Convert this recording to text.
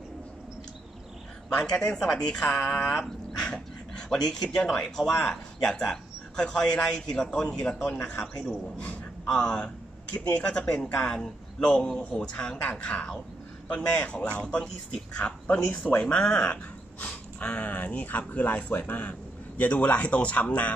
มานการ์เด้นสวัสดีครับ วันนี้คลิปเยอะหน่อยเพราะว่าอยากจะค่อยๆไล่ทีละต้นทีละต้นนะครับ ให้ดู คลิปนี้ก็จะเป็นการลงหูช้างด่างขาว ต้นแม่ของเราต้นที่10ครับ ต้นนี้สวยมาก นี่ครับคือลายสวยมาก อย่าดูลายตรงช้ำน้ำ